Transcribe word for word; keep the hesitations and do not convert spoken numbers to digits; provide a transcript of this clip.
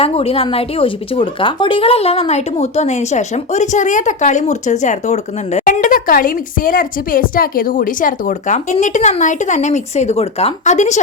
കൂടി നന്നായിട്ട് യോജിപ്പിച്ച് കൊടുക്കുക. പൊടികളെല്ലാം നന്നായിട്ട് മൂത്ത് വന്നതിന് ശേഷം ഒരു ചെറിയ തക്കാളി മുറിച്ചത് ചേർത്ത് കൊടുക്കുന്നുണ്ട്. രണ്ട് തക്കാളി മിക്സിയിൽ അരച്ച് പേസ്റ്റ് ആക്കിയത് കൂടി ചേർത്ത് കൊടുക്കാം. എന്നിട്ട് നന്നായിട്ട് തന്നെ മിക്സ് ചെയ്ത് കൊടുക്കാം. അതിനുശേഷം.